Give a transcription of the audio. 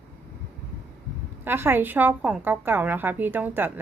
ถ้าใครชอบของเก่าๆนะคะ พี่ต้องจัด